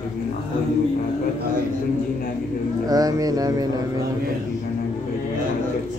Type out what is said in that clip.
من الأهوال والآفات، تنجينا بها من Amin, amin, amin. تقضي لنا بها جميع الحاجات.